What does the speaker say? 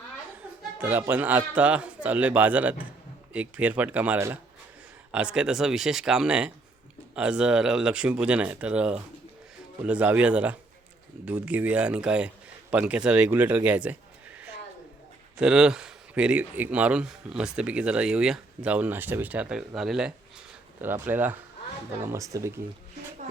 तर आपण आत्ता चाललो आहे बाजारात एक फेरफटका मारायला. आज काय तसं विशेष काम नाही, आज लक्ष्मीपूजन आहे. तर बोललं जाऊया जरा दूध घेऊया आणि काय पंख्याचा रेग्युलेटर घ्यायचा आहे. तर फेरी एक मारून मस्तपैकी जरा येऊया जाऊन. नाश्ता बिष्टा आता झालेला आहे. तर आपल्याला बघा मस्तपैकी.